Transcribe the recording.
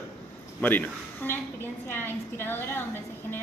Marina. Una experiencia inspiradora donde se genera.